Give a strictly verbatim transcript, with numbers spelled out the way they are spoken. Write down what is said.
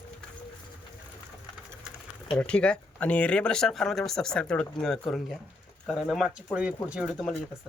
तर ठीक आहे. आणि rebel star pharma तेवढं सबस्क्राईब तेवढं अं, करून घ्या, कारण मागचे पुढे पुढचे व्हिडिओ तुम्हाला येत असतात.